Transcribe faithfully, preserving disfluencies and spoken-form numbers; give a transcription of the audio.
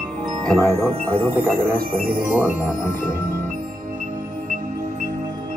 And I don't, I don't think I could ask for anything more than that, actually.